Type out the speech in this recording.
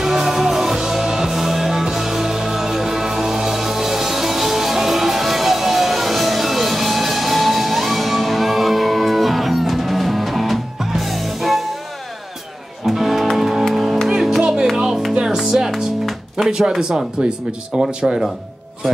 Willkommen auf der Set. Let me try this on, please. I want to try it on. Try.